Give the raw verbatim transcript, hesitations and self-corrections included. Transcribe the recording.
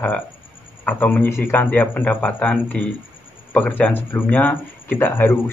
Atau menyisihkan tiap pendapatan di pekerjaan sebelumnya, kita harus.